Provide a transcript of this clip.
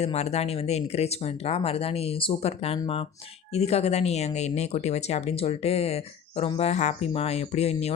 மருதாணி வந்து என்கரேஜ் பண்ணுறா. மருதாணி சூப்பர் பிளான்மா, இதுக்காக தான் நீ அங்கே எண்ணெயை கொட்டி வச்ச அப்படின்னு சொல்லிட்டு ரொம்ப ஹாப்பிமா, எப்படியோ இன்னையோட.